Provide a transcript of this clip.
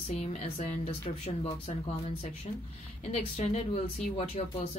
Same as in description box and comment section. In the extended, we'll see what your person